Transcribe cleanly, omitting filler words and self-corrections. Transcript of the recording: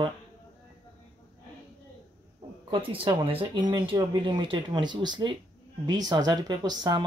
कति छ भने चाहिँ inventory of be limited भनेपछि उसले 20,000 रुपियाँको सामान।